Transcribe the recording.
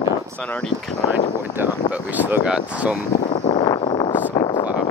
The sun already kind of went down, but we still got some clouds.